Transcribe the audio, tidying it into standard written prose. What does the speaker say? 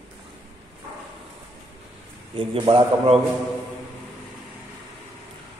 एक ये बड़ा कमरा हो गया।